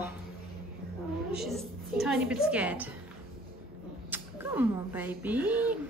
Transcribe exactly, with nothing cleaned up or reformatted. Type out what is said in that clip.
She's a tiny bit scared. Come on, baby.